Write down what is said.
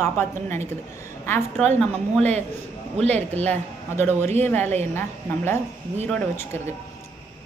காப்பாற்றணும்னு நினைக்குது. After all நம்ம மூளை உள்ளே இருக்குல்ல, அதோட ஒரே வேலை என்ன? நம்மளை உயிரோடு வச்சுக்கிறது.